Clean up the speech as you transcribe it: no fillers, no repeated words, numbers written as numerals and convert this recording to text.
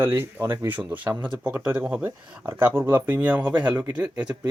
অনেক বেশি সুন্দর। সামনে হচ্ছে পকেটটা এরকম হবে, আর কাপড়গুলো প্রিমিয়াম হবে হ্যালো কিটির। হচ্ছে।